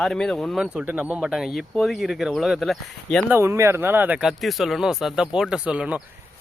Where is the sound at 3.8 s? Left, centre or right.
Right.